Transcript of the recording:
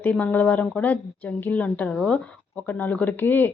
ప్రతి మంగళవారం కూడా జంగిళ్ళు అంటారు. ఒక నలుగురికి.